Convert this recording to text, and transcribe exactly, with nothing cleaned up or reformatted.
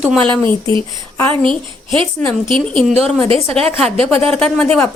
तुम्हाला मिळतील आणि हेच नमकीन इंदोरमध्ये सगळ्या खाद्यपदार्थांमध्ये वापर.